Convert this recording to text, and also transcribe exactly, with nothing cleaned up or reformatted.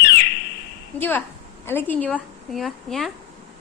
இங்கே வா அழகி, இங்கே வா, இங்கே வா. ஏன்?